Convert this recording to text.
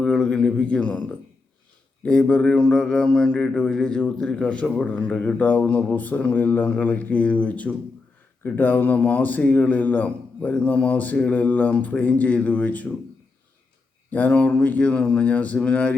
ലഭിക്കുന്നുണ്ട്. ലൈബ്രറി ഉണ്ടാക്കാൻ വേണ്ടിയിട്ട് വലിയ ഒത്തിരി കഷ്ടപ്പെട്ടിട്ടുണ്ട്. കിട്ടാവുന്ന പുസ്തകങ്ങളെല്ലാം കളക്ട് ചെയ്ത് വെച്ചു. കിട്ടാവുന്ന മാസികകളെല്ലാം, വരുന്ന മാസികകളെല്ലാം ഫ്രെയിം ചെയ്ത് വെച്ചു. ഞാൻ ഓർമ്മിക്കുന്നുണ്ട്, ഞാൻ സെമിനാരി.